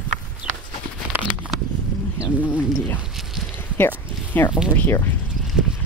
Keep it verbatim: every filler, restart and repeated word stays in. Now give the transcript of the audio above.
I have no idea. Here, here, over here.